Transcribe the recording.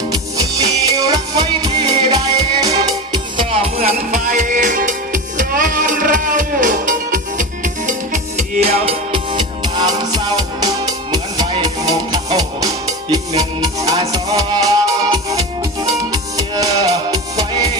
มีรักไว้ที่ใด ก็เหมือนไฟ ร้อนเรา เดียว ความเศร้า เหมือนไฟหมกเข้า อีกหนึ่งชาสอง เจอไว้